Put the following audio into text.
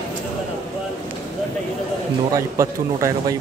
120, 160.